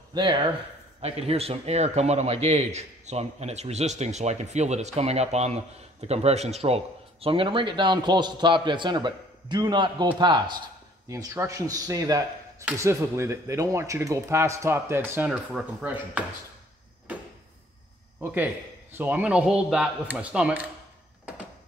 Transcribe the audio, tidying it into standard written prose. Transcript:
There, I could hear some air come out of my gauge, and it's resisting, so I can feel that it's coming up on the compression stroke. So I'm going to bring it down close to top dead center, but do not go past. The instructions say that specifically, that they don't want you to go past top dead center for a compression test. Okay, so I'm going to hold that with my stomach.